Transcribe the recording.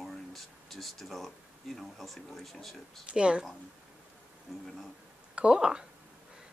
And just develop, healthy relationships. Yeah. Keep on moving up. Cool.